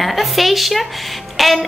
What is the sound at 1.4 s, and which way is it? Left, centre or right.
Music, centre.